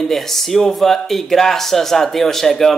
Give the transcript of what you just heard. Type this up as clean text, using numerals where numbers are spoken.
Wender Silva e graças a Deus chegamos.